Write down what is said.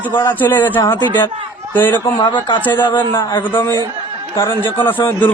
গড়া চলে গেছে হাতিটার। তো এরকম ভাবে কাছে যাবেন না একদমই, কারণ যে কোনো সময়।